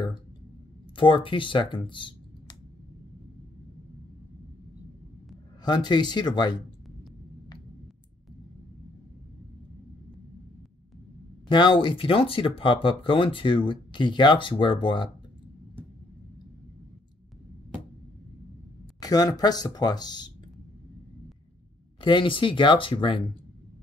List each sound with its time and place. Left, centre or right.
0.9 s speech: centre
5.6 s speech: centre
11.4 s speech: centre
18.9 s speech: centre
22.0 s speech: left